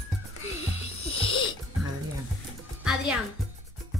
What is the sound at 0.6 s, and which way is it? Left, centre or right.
Music, left.